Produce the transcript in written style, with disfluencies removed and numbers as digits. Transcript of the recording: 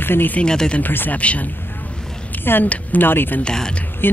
Anything other than perception. And not even that. You